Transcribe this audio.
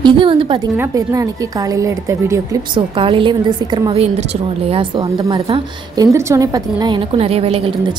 இது வந்து பார்த்திங்கன்னா பெருநாள் அன்னைக்கு காலையில் எடுத்த video clip. So காலையிலே வந்து சீக்கிரமாகவே எந்திரிச்சிருவோம் இல்லையா? ஸோ அந்த மாதிரி தான் எந்திரிச்சோடனே பார்த்திங்கன்னா எனக்கும் நிறைய வேலைகள் இருந்துச்சு.